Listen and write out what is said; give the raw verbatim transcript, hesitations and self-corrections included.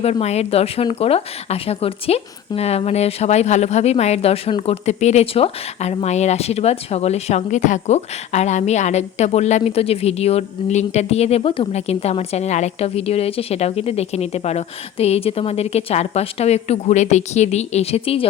এবার মায়ের দর্শন করো। আশা করছি মানে সবাই ভালোভাবেই মায়ের দর্শন করতে পেরেছো, আর মায়ের আশীর্বাদ সকলের সঙ্গে থাকুক। আর আমি আরেকটা বললামই তো যে ভিডিওর লিঙ্কটা দিয়ে দেবো, তোমরা কিন্তু আমার চ্যানেলে আরেকটা ভিডিও রয়েছে সেটাও কিন্তু দেখে নিতে পারো। তো এই যে তোমাদেরকে চারপাশটাও একটু ঘুরে দেখিয়ে দিই, এসেছি।